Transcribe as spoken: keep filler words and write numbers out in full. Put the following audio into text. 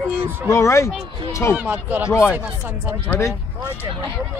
Rory, talk. Oh my God, I can Drive. see my son's underwear. Ready?